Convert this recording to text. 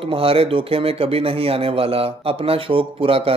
तुम्हारे धोखे में कभी नहीं आने वाला, अपना शौक पूरा कर।